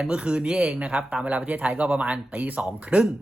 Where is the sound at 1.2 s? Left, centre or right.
Right.